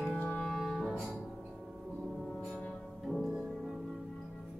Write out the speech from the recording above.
(no speech)